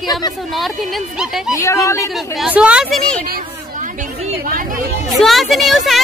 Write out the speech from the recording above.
ଆମେ ସବୁ north Indians ଗୋଟେ। Suhasini, Suhasini, you.